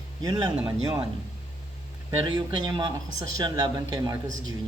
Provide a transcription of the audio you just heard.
Yun lang naman yon. Pero yung kanyang mga akusasyon laban kay Marcos Jr.